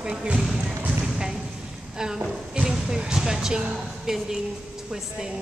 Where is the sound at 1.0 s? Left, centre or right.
Centre.